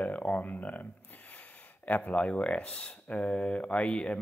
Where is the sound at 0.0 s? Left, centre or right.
Left.